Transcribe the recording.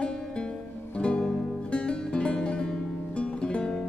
(no speech)